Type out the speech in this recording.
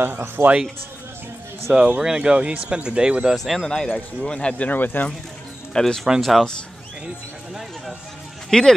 A flight. So we're gonna go. He spent the day with us and the night actually. We went and had dinner with him at his friend's house. And he spent the night with us. He did.